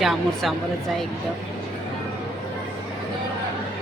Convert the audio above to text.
आमोर समोरच आहे एकदम.